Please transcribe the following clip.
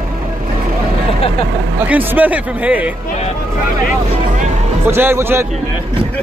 I can smell it from here. Watch out, watch out.